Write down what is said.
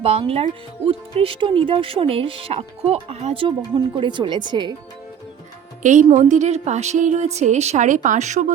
বাংলার উৎকৃষ্ট নিদর্শনের সাক্ষ্য আজও বহন করে চলেছে। এই মন্দিরের পাশেই রয়েছে 550।